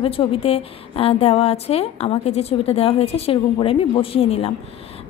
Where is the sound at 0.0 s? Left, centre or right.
Left.